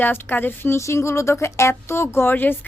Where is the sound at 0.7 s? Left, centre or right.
Left.